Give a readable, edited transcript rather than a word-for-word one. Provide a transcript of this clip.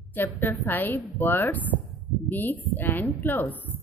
Chapter 5, Birds, Beaks and Claws.